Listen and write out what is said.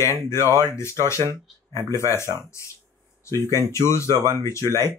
And they're all distortion amplifier sounds. So you can choose the one which you like.